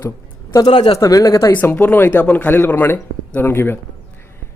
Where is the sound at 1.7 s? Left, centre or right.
Left.